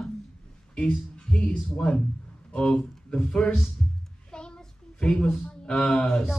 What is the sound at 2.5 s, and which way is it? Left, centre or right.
Speech, left.